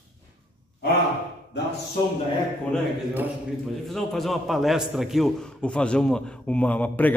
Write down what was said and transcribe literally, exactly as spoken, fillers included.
Ah, dá som, dá eco, né? Quer dizer, eu acho bonito. Mas fazer uma palestra aqui, ou, ou fazer uma, uma, uma pregação.